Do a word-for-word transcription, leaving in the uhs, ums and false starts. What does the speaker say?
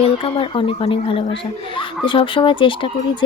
Welcome আর অনেক অনেক ভালোবাসা। তো সবসময় চেষ্টা করি যে।